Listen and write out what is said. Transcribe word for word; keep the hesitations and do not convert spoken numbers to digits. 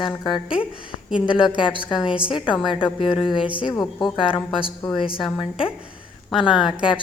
కాబట్టి ఇందులో క్యాప్సికమ్ వేసి, టొమాటో ప్యూరీ వేసి, ఉప్పు, కారం, పసుపు వేసామంటే మన క్యాప్సికమ్.